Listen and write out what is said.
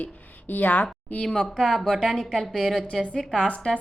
ఈ మొక్క బొటానికల్ పేరు వచ్చేసి కాస్టా.